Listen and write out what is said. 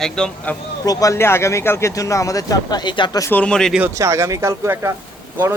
একদম প্রপারলি আগামীকালকের জন্য আমাদের এই চারটা শোরুমও রেডি হচ্ছে। আগামীকালকেও একটা গণ।